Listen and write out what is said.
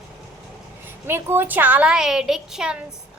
మీకు చాలా ఎడిక్షన్స్.